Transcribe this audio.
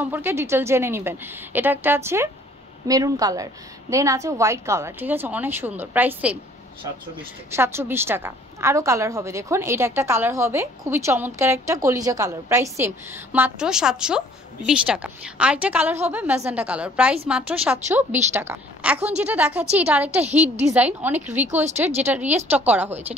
সম্পর্কে ডিটেল জেনে নেবেন। এটা একটা আছে মেরুন কালার, দেন আছে হোয়াইট কালার, ঠিক আছে, অনেক সুন্দর। প্রাইস সেম 720 টাকা। 720 টাকা। আরও কালার হবে, দেখুন এটা একটা কালার হবে, খুবই চমৎকার একটা কলিজা colour, price same মাত্র 720 টাকা। আরেকটা কালার হবে magenta colour, price মাত্র 720 টাকা। এখন যেটা দেখাচ্ছি এটা আরেকটা হিট ডিজাইন, অনেক রিকোয়েস্টেড, যেটা রিস্টক করা হয়েছে।